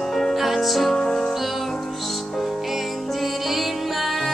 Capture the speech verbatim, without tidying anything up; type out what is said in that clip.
I took the blows and did it my.